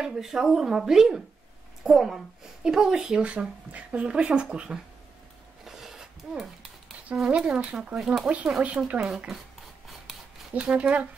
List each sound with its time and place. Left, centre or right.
0.0 s speech: centre
5.7 s a sound: centre
7.2 s speech: centre
8.7 s speech: right
10.1 s a sound: centre
10.5 s speech: right